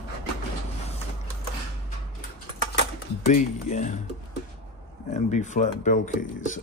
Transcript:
B and B flat bell keys.